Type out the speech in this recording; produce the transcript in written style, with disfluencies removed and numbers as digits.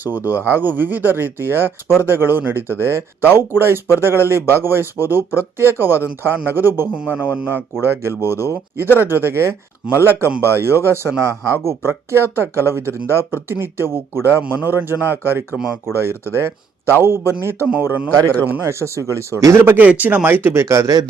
ಹಾಗೂ ವಿವಿಧ ರೀತಿಯ ಸ್ಪರ್ಧೆಗಳು ನಡೀತದೆ. ತಾವು ಕೂಡ ಈ ಸ್ಪರ್ಧೆಗಳಲ್ಲಿ ಭಾಗವಹಿಸಬಹುದು. ಪ್ರತ್ಯೇಕವಾದಂತಹ ನಗದು ಬಹುಮಾನವನ್ನ ಕೂಡ ಗೆಲ್ಬಹುದು. ಇದರ ಜೊತೆಗೆ ಮಲ್ಲಕಂಬ, ಯೋಗಾಸನ ಹಾಗೂ ಪ್ರಖ್ಯಾತ ಕಲಾವಿದರಿಂದ ಪ್ರತಿನಿತ್ಯವೂ ಕೂಡ ಮನೋರಂಜನಾ ಕಾರ್ಯಕ್ರಮ ಕೂಡ ಇರ್ತದೆ. ತಾವು ಬನ್ನಿ, ತಮ್ಮವರನ್ನು ಕಾರ್ಯಕ್ರಮವನ್ನು ಯಶಸ್ವಿಗೊಳಿಸೋಣ. ಇದ್ರ ಬಗ್ಗೆ ಹೆಚ್ಚಿನ ಮಾಹಿತಿ ಬೇಕಾದ್ರೆ.